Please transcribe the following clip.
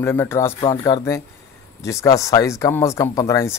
में ट्रांसप्लांट कर दें जिसका साइज़ कम अज़ कम 15 इंच।